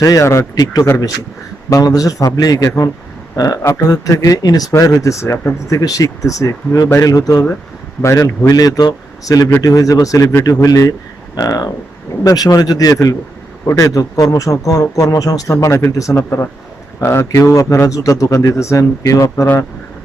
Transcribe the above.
আর TikToker বেশি। বাংলাদেশের public এখন আপনাদের থেকে ইন্সপায়ার হইতেছে, আপনাদের থেকে শিখতেছে কিভাবে ভাইরাল হতে হবে। ভাইরাল হইলে তো সেলিব্রিটি হয়ে যাবে, সেলিব্রিটি হইলে ব্যবসা বাণিজ্য দিয়ে ফেলবে। ওটাই তো কর্মসংস্থান বানায় ফেলতেছেন আপনারা। কেউ আপনারা জুতার দোকান দিতেছেন, কেউ আপনারা।